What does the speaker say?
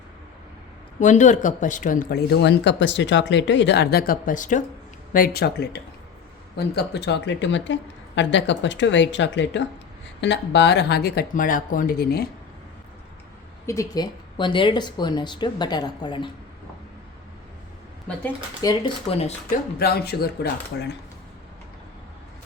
1.5 ಕಪ್ಪಷ್ಟು ಅಂದ್ಕೊಳ್ಳಿ. ಇದು 1 ಕಪ್ಪಷ್ಟು ಚಾಕ್ಲೇಟು, ಇದು ಅರ್ಧ ಕಪ್ಪಷ್ಟು ವೈಟ್ ಚಾಕ್ಲೇಟು. 1 ಕಪ್ಪು ಚಾಕ್ಲೇಟು ಮತ್ತು ಅರ್ಧ ಕಪ್ಪಷ್ಟು ವೈಟ್ ಚಾಕ್ಲೇಟು ನನ್ನ ಬಾರ್ ಹಾಗೆ ಕಟ್ ಮಾಡಿ ಹಾಕ್ಕೊಂಡಿದ್ದೀನಿ. ಇದಕ್ಕೆ ಒಂದೆರಡು ಸ್ಪೂನಷ್ಟು ಬಟರ್ ಹಾಕ್ಕೊಳ್ಳೋಣ ಮತ್ತು 2 ಸ್ಪೂನಷ್ಟು ಬ್ರೌನ್ ಶುಗರ್ ಕೂಡ ಹಾಕ್ಕೊಳ್ಳೋಣ.